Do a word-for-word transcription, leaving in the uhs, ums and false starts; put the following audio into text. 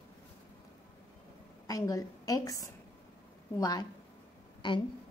Angle X Y N.